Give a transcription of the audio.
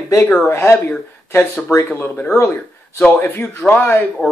Bigger or heavier tends to break a little bit earlier. So if you drive or